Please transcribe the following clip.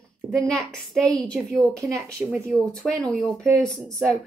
the next stage of your connection with your twin or your person. So